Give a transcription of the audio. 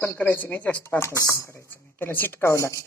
पण करायचं नाही, जास्त पातळ पण करायचं नाही, त्याला चिटकावं लागतं.